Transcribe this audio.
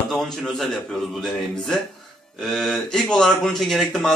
Onun için özel yapıyoruz bu deneyimizi. İlk olarak bunun için gerekli